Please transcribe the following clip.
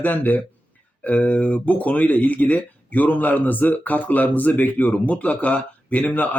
De bu konuyla ilgili yorumlarınızı, katkılarınızı bekliyorum. Mutlaka benimle